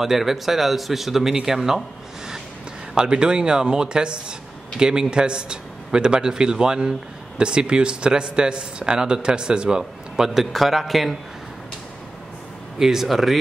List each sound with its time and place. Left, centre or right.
0.0 s speech: centre
2.9 s a man's voice: right; by 11.1 s centre
12.7 s speech: centre